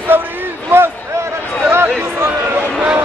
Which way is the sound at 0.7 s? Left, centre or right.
Right.